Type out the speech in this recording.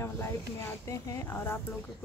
हम लाइफ में आते हैं और आप लोगों को।